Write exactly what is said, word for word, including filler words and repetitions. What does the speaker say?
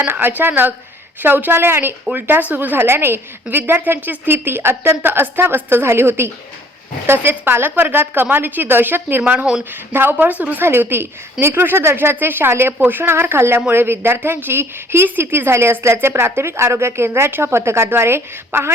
अचानक शौचालय आणि उलट्या सुरू झाल्याने विद्यार्थ्यांची स्थिती अत्यंत अस्ताव्यस्त झाली होती. तसेच पालकवर्गात कमालीची दहशत निर्माण होऊन धावपळ सुरू झाली होती. निकृष्ट दर्जाचे शालेय पोषण आहार खाल्ल्यामुळे विद्यार्थ्यांची ही स्थिती झाली असल्याचे प्राथमिक आरोग्य केंद्राच्या पथकाद्वारे पाहणी.